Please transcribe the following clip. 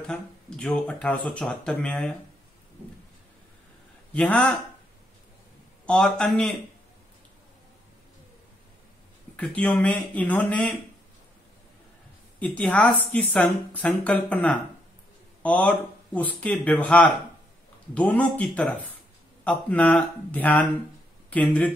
था जो 1874 में आया। यहां और अन्य कृतियों में इन्होंने इतिहास की संकल्पना और उसके व्यवहार दोनों की तरफ अपना ध्यान केंद्रित।